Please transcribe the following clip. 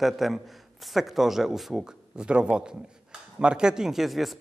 W sektorze usług zdrowotnych. Marketing jest